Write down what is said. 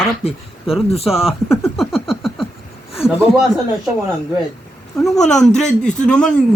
Harap eh. Pero doon sa Nabawasan na siya 100. Anong 100? Ito naman.